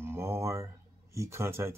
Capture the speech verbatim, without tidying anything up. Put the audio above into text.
Lamar, he contacted.